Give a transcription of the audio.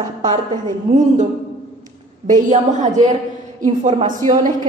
Partes del mundo. Veíamos ayer informaciones que